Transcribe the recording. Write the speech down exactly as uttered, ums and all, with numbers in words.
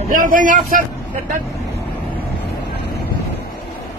We are going out, sir.